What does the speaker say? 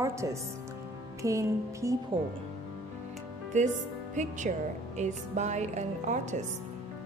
Artist, Kin People. This picture is by an artist.